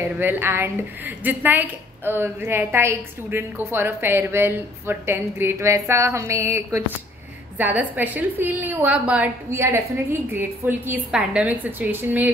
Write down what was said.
Farewell and जितना एक रहता है एक स्टूडेंट को for a farewell for 10th grade, वैसा हमें कुछ ज़्यादा स्पेशल फील नहीं हुआ, but we are definitely grateful कि इस पैंडमिक सिचुएशन में।